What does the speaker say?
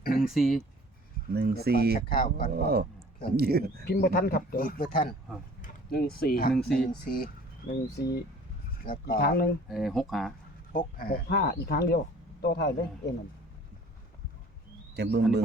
14 14 เดี๋ยวก่อนสักคราวก่อน โอ้ เครื่อง พิมพ์บ่ทันครับ เดี๋ยว ขีดบ่ทัน 14 14 14 14 แล้วก็ อีกครั้งหนึ่ง 65 65 65 อีกครั้งเดียว ต่อท้ายเลย เออ นั่น จะเบิ่ง